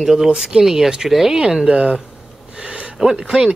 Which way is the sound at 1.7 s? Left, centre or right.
Right.